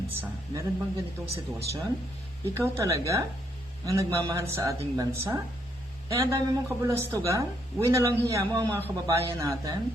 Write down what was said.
Bansa. Meron bang ganitong sitwasyon? Ikaw talaga ang nagmamahal sa ating bansa? Eh, ang dami mong kabulastugan. Winalang hiya mo ang mga kababayan natin.